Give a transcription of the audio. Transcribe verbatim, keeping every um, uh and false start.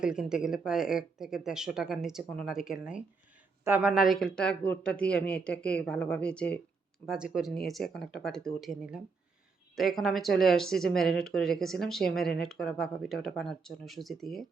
কিনতে গেলে প্রায় এক থেকে দেড়শো টাকার নিচে কোনো নারিকেল নাই। তো আমার নারিকেলটা গুড়টা দিয়ে আমি এটাকে ভালোভাবে যে ভাজি করে নিয়েছি, এখন একটা বাটিতে উঠিয়ে নিলাম। তো এখন আমি চলে আসছি যে ম্যারিনেট করে রেখেছিলাম সেই ম্যারিনেট করা ভাপা পিঠা ওটা বানানোর জন্য সুজি দিয়ে।